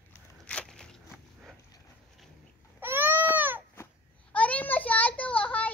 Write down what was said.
अरे मशाल तो वहाँ।